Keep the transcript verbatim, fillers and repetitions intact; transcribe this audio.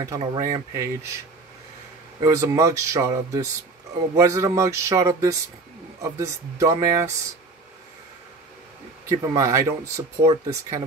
On a rampage. It was a mugshot of this. Was it a mugshot of this, of this dumbass? Keep in mind, I don't support this kind of.